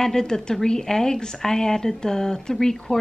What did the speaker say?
Added the 3 eggs. I added the 3/4